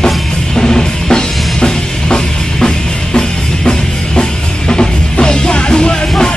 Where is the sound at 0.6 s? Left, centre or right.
Centre.